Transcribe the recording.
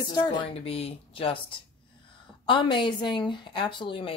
This is going to be just amazing, absolutely amazing.